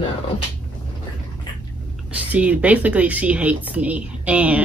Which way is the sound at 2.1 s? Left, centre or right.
Centre.